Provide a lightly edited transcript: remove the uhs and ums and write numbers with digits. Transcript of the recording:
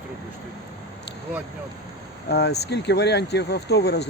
Робиш ти. 2 дня. Скільки варіантів авто ви розглядаєте?